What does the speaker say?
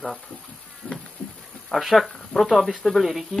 Avšak proto, abyste byli rytí,